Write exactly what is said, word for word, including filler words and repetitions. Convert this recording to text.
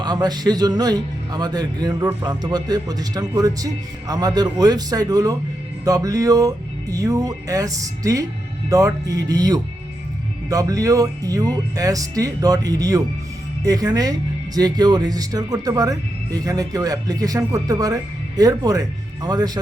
আমরা সেই জন্যই আমাদের গ্রিন রোড পান্থপথে প্রতিষ্ঠান করেছি। আমাদের ওয়েবসাইট হলো W U S T dot edu, W U S T dot edu. এখানে যে কেউ রেজিস্টার করতে পারে, এখানে কেউ অ্যাপ্লিকেশান করতে পারে। এরপরে আমাদের সাথে।